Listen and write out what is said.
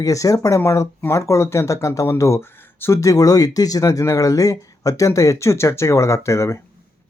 ಸೇರ್ಪಡೆ ಮಾಡಿಕೊಳ್ಳುತ್ತೆ ಅಂತಕ್ಕಂಥ ಒಂದು ಸುದ್ದಿಗಳು ಇತ್ತೀಚಿನ ದಿನಗಳಲ್ಲಿ ಅತ್ಯಂತ ಹೆಚ್ಚು ಚರ್ಚೆಗೆ ಒಳಗಾಗ್ತಾ ಇದ್ದಾವೆ.